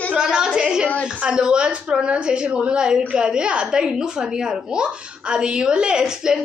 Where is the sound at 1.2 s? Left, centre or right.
Centre.